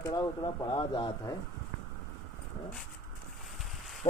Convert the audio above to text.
कचरा उचरा पड़ा जात है।